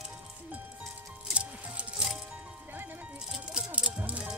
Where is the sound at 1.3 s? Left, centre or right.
Right.